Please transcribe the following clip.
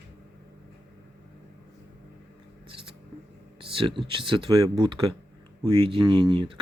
Чи це твоя будка уединения?